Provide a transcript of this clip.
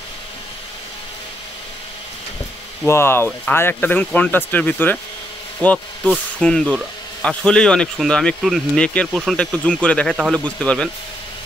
Wow, আর একটা দেখুন কন্ট্রাস্টের ভিতরে কত সুন্দর, আসলেই অনেক সুন্দর। আমি একটু নেকের পোর্শনটা একটু জুম করে দেখাই, তাহলে বুঝতে পারবেন।